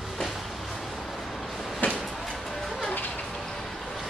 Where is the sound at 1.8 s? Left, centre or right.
Left.